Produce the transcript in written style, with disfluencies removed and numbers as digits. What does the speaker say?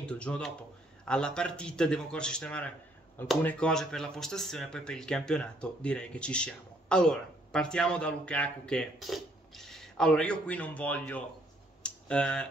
Il giorno dopo alla partita devo ancora sistemare alcune cose per la postazione, poi per il campionato direi che ci siamo. Allora, partiamo da Lukaku che... Allora, io qui non voglio